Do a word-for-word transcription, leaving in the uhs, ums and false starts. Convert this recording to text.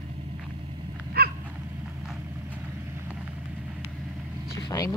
Did you find